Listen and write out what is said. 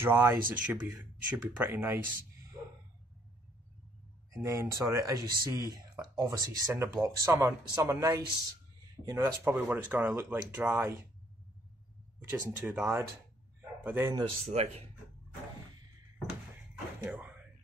Dries, it should be pretty nice. And then sort of, as you see, like obviously cinder blocks. Some are nice. You know, that's probably what it's going to look like dry, which isn't too bad. But then there's like, you know,